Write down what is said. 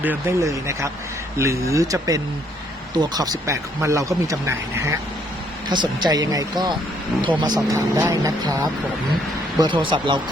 เดิมได้เลยนะครับ หรือจะเป็นตัวขอบ 18 ของมันเราก็มีจำหน่ายนะฮะ ถ้าสนใจยังไงก็โทรมาสอบถามได้นะครับผมเบอร์โทรศัพท์เรา